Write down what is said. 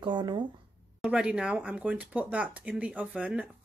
Oregano. Already now, I'm going to put that in the oven.